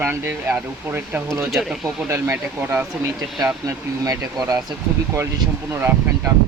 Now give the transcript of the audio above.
ব্র্যান্ডের। আর উপরেরটা হলো যে আপনার ক্রোকোডাইল ম্যাটে করা আছে, নিচেরটা আপনার পিউ ম্যাটে করা আছে। খুবই কোয়ালিটি সম্পূর্ণ, rough and tough.